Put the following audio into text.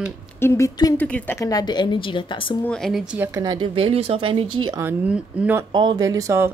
In between tu kita tak akan ada energy lah. Tak semua energy akan ada values of energy. Not all values of